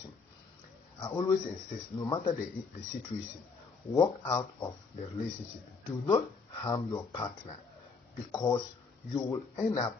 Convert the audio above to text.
I always insist, no matter the situation, walk out of the relationship. Do not harm your partner, because you will end up.